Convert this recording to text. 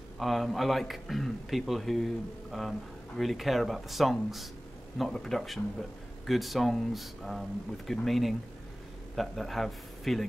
I like people who really care about the songs, not the production, but good songs with good meaning that have feeling.